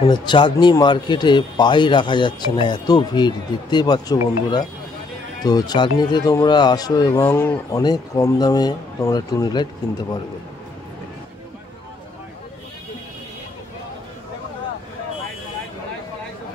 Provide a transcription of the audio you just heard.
মানে চাঁদনি মার্কেটে পাই রাখা যাচ্ছে না, এত ভিড়, দেখতেই পাচ্ছ বন্ধুরা। তো চাঁদনিতে তোমরা আসো এবং অনেক কম দামে তোমরা টুনি লাইট কিনতে পারবে।